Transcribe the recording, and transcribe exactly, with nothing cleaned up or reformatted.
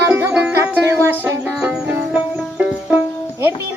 বান্ধব কাছেও আসে না। এ।